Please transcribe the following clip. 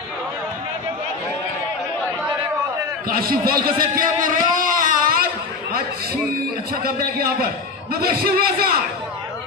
Kashif ball को set किया, मुराद, अच्छा कमबैक यहाँ पर मुबशिर रजा।